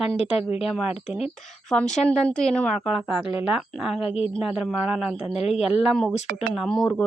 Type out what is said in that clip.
ಖಂಡಿತ ವೀಡಿಯೋ ಮಾಡ್ತೀನಿ. ಫಂಕ್ಷನ್ದಂತೂ ಏನೂ ಮಾಡ್ಕೊಳಕ್ಕಾಗಲಿಲ್ಲ, ಹಾಗಾಗಿ ಇದನ್ನಾದ್ರೂ ಮಾಡೋಣ ಅಂತಂದೇಳಿ ಎಲ್ಲ ಮುಗಿಸ್ಬಿಟ್ಟು ನಮ್ಮೂರ್ಗೆ.